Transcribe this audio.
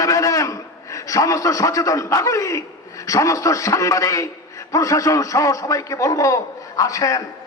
সমস্ত সচেতন নাগরিক, সমস্ত সাংবাদিক, প্রশাসন সহ সবাইকে বলবো, আসেন।